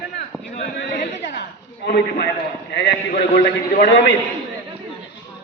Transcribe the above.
অমিতের পায়ে বল, দেখা যাক কি করে গোলটা কি দিতে পারবে অমিত।